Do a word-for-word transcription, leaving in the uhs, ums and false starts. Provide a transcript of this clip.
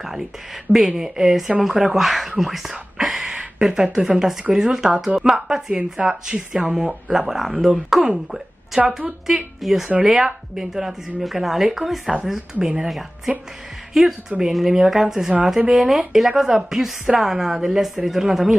Bene, eh, siamo ancora qua con questo perfetto e fantastico risultato, ma pazienza, ci stiamo lavorando. Comunque, ciao a tutti, io sono Lea, bentornati sul mio canale. Come state? Tutto bene, ragazzi? Io tutto bene, le mie vacanze sono andate bene e la cosa più strana dell'essere tornata a Milano